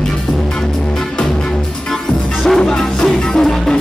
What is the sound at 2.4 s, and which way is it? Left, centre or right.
Music, centre.